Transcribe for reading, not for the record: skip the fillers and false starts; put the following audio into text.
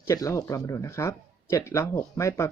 7 และ 6 เรามาดูนะครับ 7 และ 6 ไม่ปราก